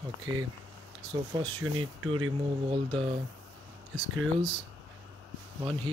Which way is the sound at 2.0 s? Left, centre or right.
Right.